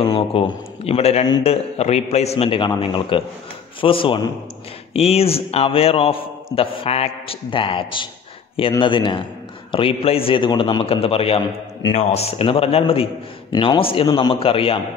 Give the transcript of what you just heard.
നോക്കൂ, ഇവിടെ രണ്ട് റീപ്ലേസ്മെൻറ്റ് കാണാം നിങ്ങൾക്ക്. First one, is aware of the fact that എന്നതിന് റീപ്ലേസ് ചെയ്തുകൊണ്ട് നമുക്കെന്ത് പറയാം? നോസ് എന്ന് പറഞ്ഞാൽ മതി. നോസ് എന്ന് നമുക്കറിയാം.